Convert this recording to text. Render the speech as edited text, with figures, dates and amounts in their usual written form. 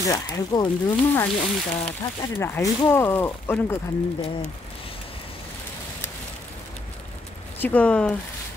알고 너무 많이 옵니다. 닭다리를 알고 오는 것 같는데 지금.